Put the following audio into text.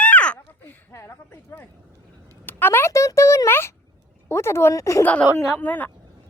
แล้วก็ติดแผลแล้วก็ติดด้วย เอาไหมตื้นๆไหม อู้จะโดนงับไหมน่ะ